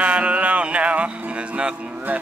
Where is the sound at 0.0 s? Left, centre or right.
Right.